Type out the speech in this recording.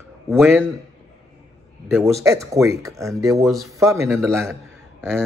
When there was earthquake and there was famine in the land.